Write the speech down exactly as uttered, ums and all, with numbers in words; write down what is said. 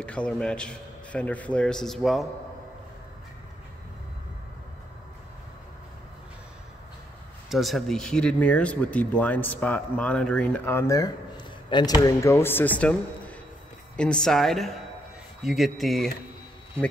Color match fender flares as well. Does have the heated mirrors with the blind spot monitoring on there. Enter and go system. Inside, you get the